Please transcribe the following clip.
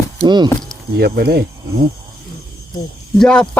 เหยียบไปเลย อย่าไ